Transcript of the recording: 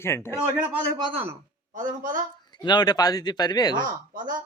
এখানটায়। ওইখানে পা দেখো, পাদা না, পা দেখো, পাদা। না, ওটা পা দিতে পারবে? হ্যাঁ, পাদা।